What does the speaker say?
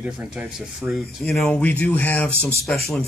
Different types of fruit. You know, we do have some special.